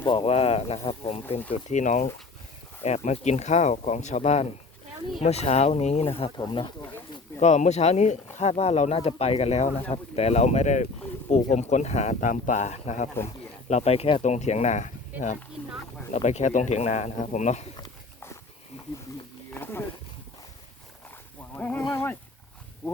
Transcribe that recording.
บอกว่านะครับผมเป็นจุดที่น้อง แอบมากินข้าวของชาวบ้าน เมื่อเช้านี้นะครับผมเนาะ ก็เมื่อเช้านี้คาดว่าเราน่าจะไปกันแล้วนะครับ แต่เราไม่ได้ปูพรมค้นหาตามป่านะครับ ผมเราไปแค่ตรงเถียงนานะครับ เราไปแค่ตรงเถียงนานะครับผมเนาะ ไม่